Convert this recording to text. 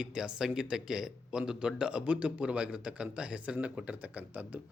ಸಂಗೀತಕ್ಕೆ ಒಂದು ದೊಡ್ಡ ಅಭೂತಪೂರ್ವವಾಗಿರ್ತಕ್ಕಂಥ ಹೆಸರನ್ನು ಕೊಟ್ಟಿರ್ತಕ್ಕಂಥದ್ದು.